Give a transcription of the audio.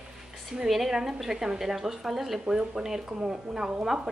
Si me viene grande perfectamente. Las dos faldas le puedo poner como una goma por